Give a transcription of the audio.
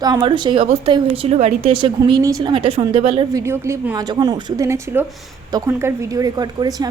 তো আমারও সেই অবস্থাই হয়েছিল, বাড়িতে এসে ঘুমিয়ে নিয়েছিলাম। এটা সন্ধেবেলার ভিডিও ক্লিপ, মা যখন ওষুধ এনেছিল তখনকার ভিডিও রেকর্ড করেছি।